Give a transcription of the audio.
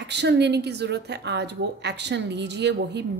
Action लेने की ज़रूरत है, आज वो एक्शन लीजिए, वही।